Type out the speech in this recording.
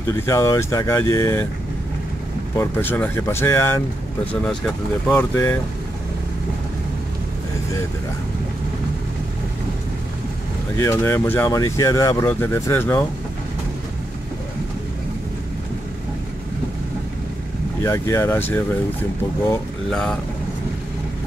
Utilizado esta calle por personas que pasean, personas que hacen deporte, etcétera. Aquí donde vemos ya a mano izquierda, brotes de fresno. Y aquí ahora se reduce un poco la